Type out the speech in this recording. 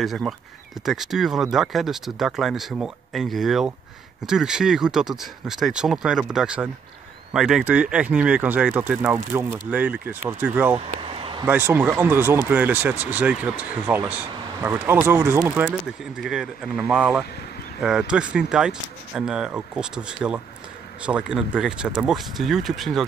Zeg maar de textuur van het dak, hè, dus de daklijn is helemaal één geheel. Natuurlijk zie je goed dat het nog steeds zonnepanelen op het dak zijn. Maar ik denk dat je echt niet meer kan zeggen dat dit nou bijzonder lelijk is. Wat natuurlijk wel bij sommige andere zonnepanelen sets zeker het geval is. Maar goed, alles over de zonnepanelen, de geïntegreerde en de normale terugverdientijd en ook kostenverschillen zal ik in het bericht zetten. Mocht je het op YouTube zien, zal ik